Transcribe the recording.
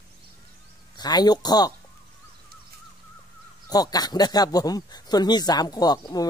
ขายยกคอก คอกกลางนะครับผม มันมีสามคอก